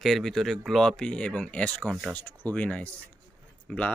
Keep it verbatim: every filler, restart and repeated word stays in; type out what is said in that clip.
এর ভিতরে গ্লপি এবং অ্যাশ কন্ট্রাস্ট, খুবই নাইস। ব্ল্যাক।